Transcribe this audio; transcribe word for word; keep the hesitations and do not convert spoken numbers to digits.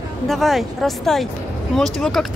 Давай, растай. Может, его как-то